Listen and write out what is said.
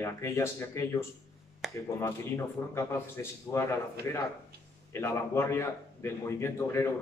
Aquellas y aquellos que, como Aquilino, fueron capaces de situar a la Febera en la vanguardia del movimiento obrero.